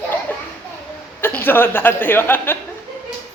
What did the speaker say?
જો દાંત એવા.